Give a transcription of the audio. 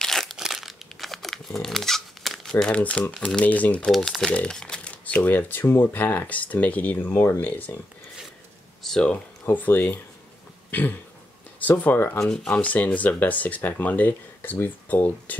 And we're having some amazing pulls today. So we have two more packs to make it even more amazing. So hopefully, so far I'm saying this is our best 6-pack Monday because we've pulled two.